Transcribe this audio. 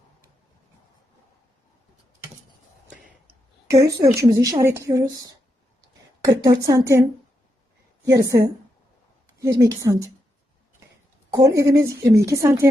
Göğüs ölçümüzü işaretliyoruz. 44 santim, yarısı 22 santim. Kol evimiz 22 santim.